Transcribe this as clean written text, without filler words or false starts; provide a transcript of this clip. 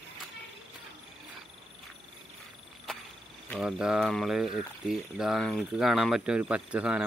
അപ്പോൾ അതാ നമ്മൾ എത്തി. ഇതാ നിങ്ങൾക്ക് കാണാൻ പറ്റും ഒരു പച്ച സാധനം.